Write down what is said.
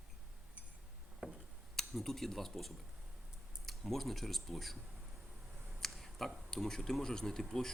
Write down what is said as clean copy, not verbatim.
Ну, тут є два способи. Можна через площу. Так? Тому що ти можеш знайти площу.